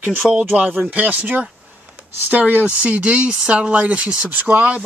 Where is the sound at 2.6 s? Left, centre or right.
Right.